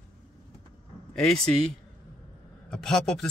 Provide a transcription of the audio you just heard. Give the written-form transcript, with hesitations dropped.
AC, a pop-up.